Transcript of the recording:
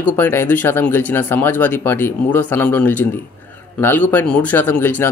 4.5% గెలిచిన సమాజ్వాదీ పార్టీ మూడో స్థానంలో నిలిచింది. 4.3% గెలిచిన.